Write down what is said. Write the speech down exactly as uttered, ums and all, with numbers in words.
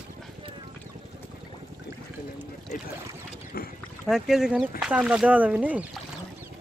হ্যাঁ, কেজি খানি চান্দা দেওয়া যাবে নি?